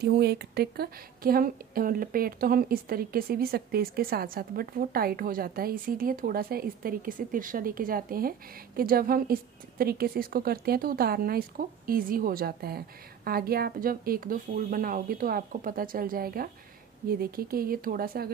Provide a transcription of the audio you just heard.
हूँ एक ट्रिक कि हम लपेट तो हम इस तरीके से भी सकते हैं इसके साथ साथ, बट वो टाइट हो जाता है, इसीलिए थोड़ा सा इस तरीके से तिरछा लेके जाते हैं कि जब हम इस तरीके से इसको करते हैं तो उतारना इसको इजी हो जाता है। आगे आप जब एक दो फूल बनाओगे तो आपको पता चल जाएगा। ये देखिए कि ये थोड़ा सा अगर